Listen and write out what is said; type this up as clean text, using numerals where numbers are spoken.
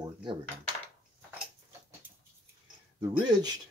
There we go. The ridged